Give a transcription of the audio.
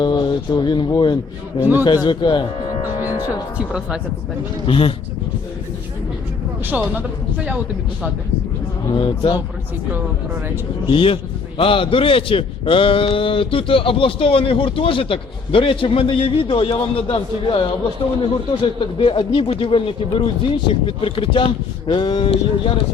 То він воїн, нехай Ну, так. звикає. Там він ще всі просраться тут. Що, треба заяву тобі писати? Так. Знову про речі. Є. А, до речі, тут облаштований гуртожиток. До речі, в мене є відео, я вам надам ці відео. Облаштований гуртожиток, де одні будівельники беруть з інших під прикриттям. Ярича.